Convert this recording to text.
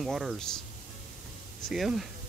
Waters. See him?